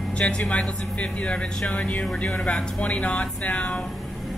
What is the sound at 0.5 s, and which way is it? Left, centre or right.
Speech, left.